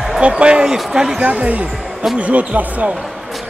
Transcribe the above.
Acompanha aí, fica ligado aí. Tamo junto, nação.